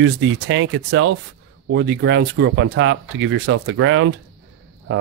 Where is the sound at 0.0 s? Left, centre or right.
Right.